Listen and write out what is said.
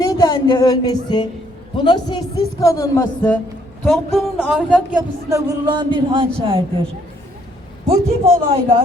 Nedenle ölmesi, buna sessiz kalınması toplumun ahlak yapısına vurulan bir hançerdir. Bu tip olaylar.